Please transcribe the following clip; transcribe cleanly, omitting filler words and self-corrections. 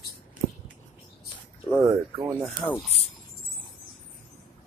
Blood, go in the house.